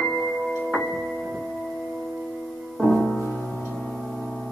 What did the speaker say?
(no speech)